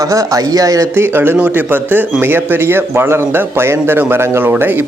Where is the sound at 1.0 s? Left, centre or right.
Right.